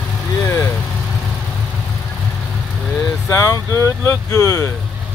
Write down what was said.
Yeah. Yeah, sound good, look good.